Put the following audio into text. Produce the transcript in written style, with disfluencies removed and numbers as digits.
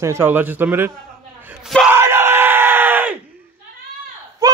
Saints Row Legends Limited. Finally!